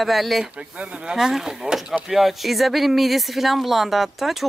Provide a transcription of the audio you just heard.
Belli. Köpekler de biraz şey oldu. Orçun kapıyı aç. Isabel'in midesi falan bulandı hatta. Çok